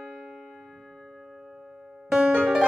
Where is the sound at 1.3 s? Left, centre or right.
Centre.